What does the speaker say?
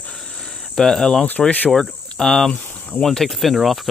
But long story short, I want to take the fender off.